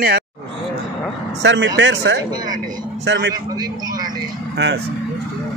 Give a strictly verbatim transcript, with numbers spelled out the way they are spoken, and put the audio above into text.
Sir మీ పేరు sir? Sir మీ ప్రదీప్ కుమార్ అండి. ఆ, సార్.